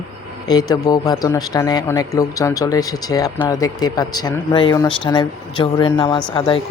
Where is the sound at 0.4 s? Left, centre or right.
Centre.